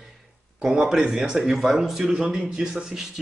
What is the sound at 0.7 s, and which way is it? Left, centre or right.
Speech, centre.